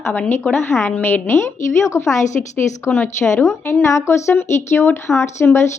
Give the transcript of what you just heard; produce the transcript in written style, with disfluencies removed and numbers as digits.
అవన్నీ కూడా hand made నే. ఇవి ఒక 5-6 తీసుకొని వచ్చారు. అండ్ నా కోసం ఈ cute heart symbol.